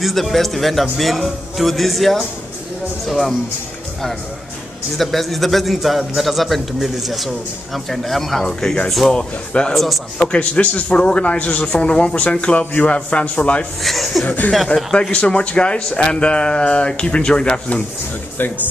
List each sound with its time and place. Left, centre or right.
0.0 s speech: centre
4.9 s speech: centre; by 13.7 s left
13.8 s speech: centre
14.2 s speech: left
15.0 s speech: left
18.4 s speech: left